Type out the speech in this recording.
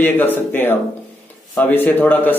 ये कर सकते हैं आप। अब इसे थोड़ा कस।